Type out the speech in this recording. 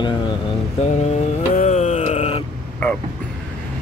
Up.